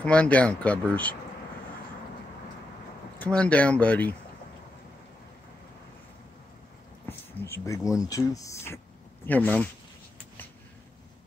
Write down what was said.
Come on down, Cubbers. Come on down, buddy. There's a big one, too. Here, Mom.